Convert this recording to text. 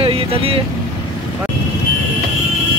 ये चलिए।